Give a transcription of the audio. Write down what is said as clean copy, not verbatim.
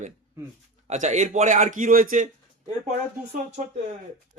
আচ্ছা, এরপরে আর কি রয়েছে? এরপরে 200।